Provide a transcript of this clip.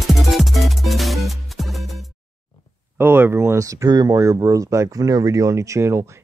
Hello everyone, it's Superior Mario Bros. Back with another video on the channel.